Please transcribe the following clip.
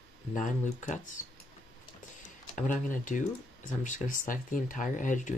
9 loop cuts. And what I'm going to do is I'm just going to select the entire edge, doing